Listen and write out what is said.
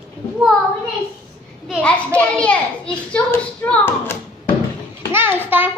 Whoa, this Ascalius is so strong. Now it's time.